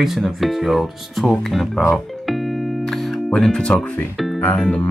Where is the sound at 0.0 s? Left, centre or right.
Centre.